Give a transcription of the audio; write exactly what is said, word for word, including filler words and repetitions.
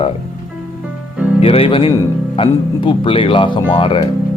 இறைவனின் அன்பு பிள்ளைகளாக மாற.